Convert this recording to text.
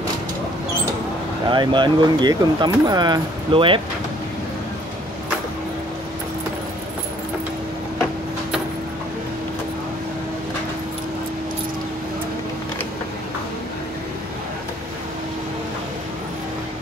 Rồi mời anh Quân dĩa cơm tấm lô ép.